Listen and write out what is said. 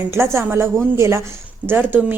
म्हटलाच आम्हाला होऊन गेला. जर तुम्ही.